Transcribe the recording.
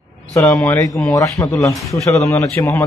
আসসালামু আলাইকুম ওয়া রাহমাতুল্লাহ। সুস্বাগতম জানাচ্ছি মোহাম্মদ।